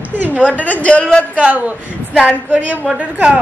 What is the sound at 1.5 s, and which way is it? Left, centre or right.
A woman's voice, right.